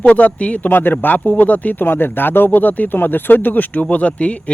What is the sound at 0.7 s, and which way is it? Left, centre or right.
Speech, left.